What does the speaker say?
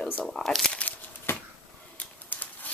Those a lot.